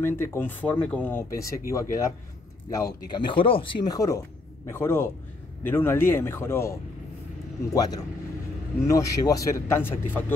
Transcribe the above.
Conforme como pensé que iba a quedar la óptica. ¿Mejoró? Sí, mejoró. Mejoró del 1 al 10, mejoró un 4. No llegó a ser tan satisfactorio.